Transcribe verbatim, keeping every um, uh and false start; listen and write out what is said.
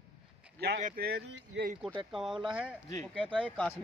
वो कहते हैं जी ये इकोटेक का मामला है जी। वो कहता है कासनी।